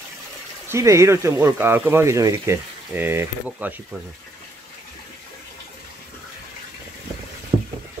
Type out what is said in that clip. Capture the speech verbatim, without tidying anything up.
집에 일을 좀 오늘 깔끔하게 좀 이렇게, 예, 해볼까 싶어서.